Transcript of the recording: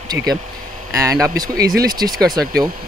ठीक है। एंड आप इसको ईजिली स्टिच कर सकते हो।